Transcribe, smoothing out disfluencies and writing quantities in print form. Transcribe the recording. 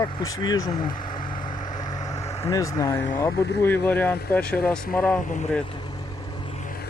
Так, по-свіжому. Не знаю. Або другий варіант, перший раз смарагдом рити.